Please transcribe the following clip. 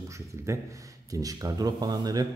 Bu şekilde geniş gardırop alanları.